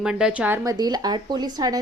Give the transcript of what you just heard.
मंडळ 4 मधील 8 पोलीस ठाण्या.